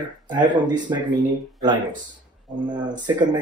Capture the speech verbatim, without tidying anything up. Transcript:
I have on this Mac Mini Linux. On the second Mac